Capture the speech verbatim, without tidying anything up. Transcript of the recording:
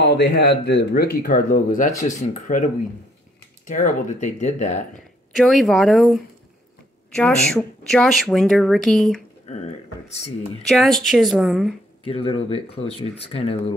They had the rookie card logos. That's just incredibly terrible that they did that. Joey Votto. Josh right. Josh Winder, rookie. All right, let's see. Jazz Chisholm. Get a little bit closer. It's kind of a little.